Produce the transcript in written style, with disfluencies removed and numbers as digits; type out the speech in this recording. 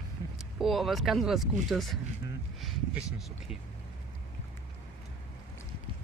Oh, was ganz was Gutes. Mhm. Bisschen ist okay.